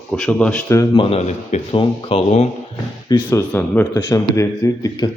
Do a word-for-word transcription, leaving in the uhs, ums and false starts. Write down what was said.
Qoşa daşdır, monolit beton, kolon. Bir sözlə möhtəşəm bir evdir. Diqqət.